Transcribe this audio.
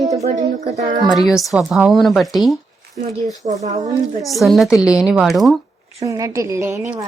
కదా. మరియు స్వభావమును బట్టి మరియు స్వభావం బట్టి సున్నతి లేనివాడు సున్నతి లేని.